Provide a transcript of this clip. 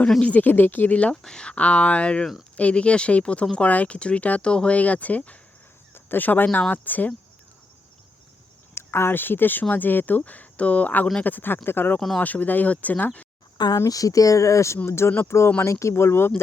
নিজেকে দেখিয়ে দিলাম। আর এইদিকে সেই প্রথম কড়াই খিচুড়িটা তো হয়ে গেছে, তো সবাই নামাচ্ছে। আর শীতের সময় যেহেতু, তো আগুনের কাছে থাকতে কারোর কোনো অসুবিধাই হচ্ছে না। আর আমি শীতের জন্য পুরো মানে কি বলবো।